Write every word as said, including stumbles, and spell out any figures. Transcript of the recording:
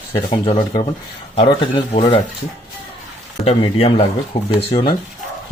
সেরকম জল অ্যাড করবেন। আরও একটা জিনিস বলে রাখছি, ওটা মিডিয়াম লাগবে, খুব বেশিও নয়।